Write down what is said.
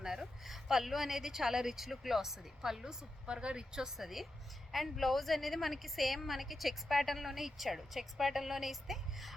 పళ్ళు అనేది చాలా రిచ్ లుక్లో వస్తుంది. పళ్ళు సూపర్గా రిచ్ వస్తుంది. అండ్ బ్లౌజ్ అనేది మనకి సేమ్ మనకి చెక్స్ ప్యాటర్న్లోనే ఇచ్చాడు. చెక్స్ ప్యాటర్న్లోనే ఇస్తే.